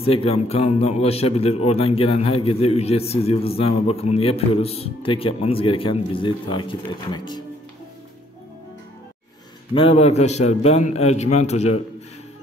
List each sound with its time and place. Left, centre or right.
0.0 s a man's voice: left
9.8 s a man's voice: left